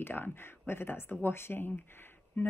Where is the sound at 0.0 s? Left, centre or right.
Left.